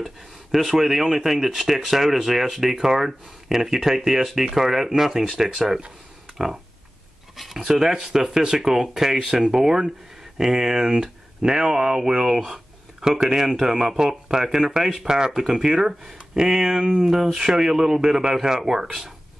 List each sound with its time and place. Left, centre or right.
0.0 s speech: centre
7.3 s a sound: centre
7.6 s speech: centre
15.3 s speech: centre